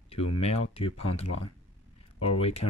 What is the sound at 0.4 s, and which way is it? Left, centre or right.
Speech, centre.